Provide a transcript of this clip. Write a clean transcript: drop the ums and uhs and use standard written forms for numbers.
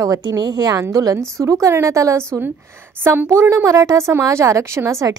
वतीने हे आंदोलन सुरू करण्यात आलं असून संपूर्ण मराठा समाज आरक्षणासाठी.